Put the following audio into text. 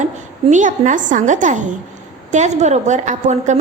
मी आपणास सांगत आहे. त्याचबरोबर आपण.